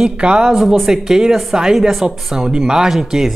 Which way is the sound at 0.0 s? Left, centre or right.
Centre.